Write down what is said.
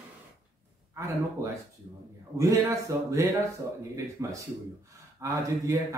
알아놓고 가십시오. 왜 해놨어? 왜 해놨어? 이러지 마시고요. 아, 저 뒤에.